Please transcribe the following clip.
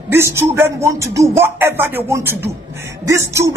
These children want to do whatever they want to do. These children.